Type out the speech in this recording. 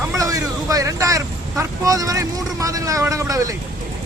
சம்பள உயர்வு ரூபாய் 2000 தற்போது வரை 3 மாதங்களாக வழங்கப்படவில்லை.